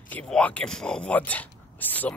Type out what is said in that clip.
Keep walking forward. Some.